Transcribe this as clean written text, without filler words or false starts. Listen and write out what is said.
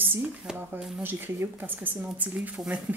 Ici. Alors, moi, j'écris Youk parce que c'est mon petit livre pour mettre